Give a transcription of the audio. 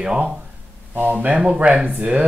Mammograms.